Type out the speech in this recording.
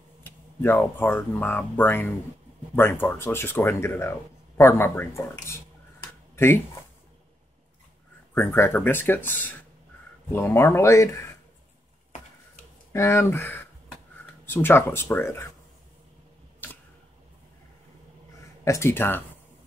Y'all pardon my brain farts. Let's just go ahead and get it out. Pardon my brain farts. Tea, cream cracker biscuits, a little marmalade, and some chocolate spread. That's tea time.